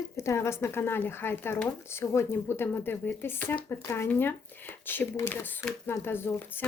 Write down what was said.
Вітаю вас на каналі Хай Таро. Сьогодні будемо дивитися питання, чи буде суд над азовцями.